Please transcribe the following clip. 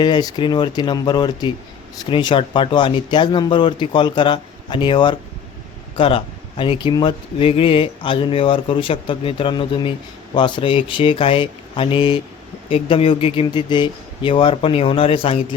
स्क्रीनवरती नंबरवरती स्क्रीनशॉट पाठवा आणि त्याच नंबरवरती कॉल करा आणि व्यवहार करा. आणि किंमत वेगळी आहे, अजून व्यवहार करू शकतात मित्रांनो तुम्ही. वासरं 101 आहे आणि एकदम योग्य किमतीत आहे. व्यवहार पण होणार आहे सांगितले.